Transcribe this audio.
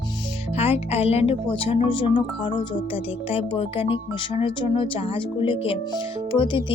heart আইল্যান্ডে পৌঁছানোর জন্য খরচ অত্যাধিক, তাই বৈজ্ঞানিক মিশনের জন্য জাহাজগুলিকে প্রতি